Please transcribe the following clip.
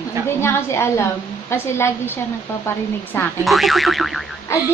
Hindi niya kasi alam. Kasi lagi siya nagpaparinig sa akin. Ay,